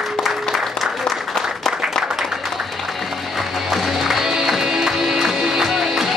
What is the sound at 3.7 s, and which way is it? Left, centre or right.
Music, centre.